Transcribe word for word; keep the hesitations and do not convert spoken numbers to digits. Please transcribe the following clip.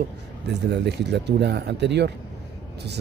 Desde la legislatura anterior. Entonces,